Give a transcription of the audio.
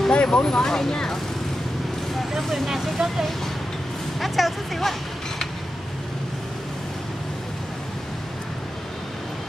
Đây 4 gói này nha. Cho 10.000 cái cất đi. Em chờ chút xíu ạ.